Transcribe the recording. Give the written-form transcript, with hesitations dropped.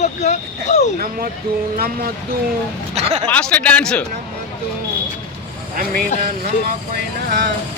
నమ్మొద్దు, నమ్మొద్దు. Master dance. నమ్మొద్దు, నమ్మినా నమ్మకపోయినా.